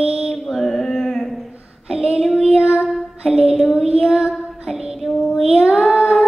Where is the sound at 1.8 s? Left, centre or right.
Right.